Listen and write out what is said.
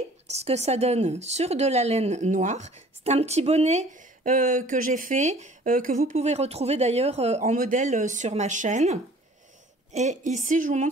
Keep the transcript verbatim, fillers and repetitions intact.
Ce que ça donne sur de la laine noire. C'est un petit bonnet euh, que j'ai fait, euh, que vous pouvez retrouver d'ailleurs euh, en modèle sur ma chaîne. Et ici, je vous montre.